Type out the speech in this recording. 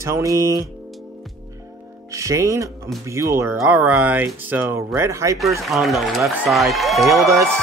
Tony, Shane Buehler. All right, so red hypers on the left side failed us.